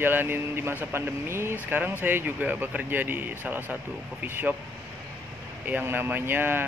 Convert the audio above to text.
Jalanin di masa pandemi, sekarang saya juga bekerja di salah satu coffee shop yang namanya